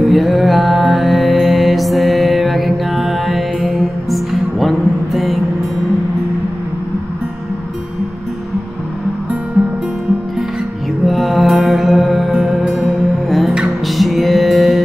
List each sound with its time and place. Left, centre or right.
0.0 s music: centre
9.6 s music: right
11.1 s music: centre
12.4 s music: centre
13.8 s music: centre